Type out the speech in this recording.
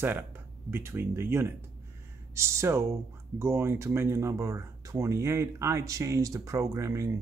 Setup between the unit. So going to menu number 28, I changed the programming.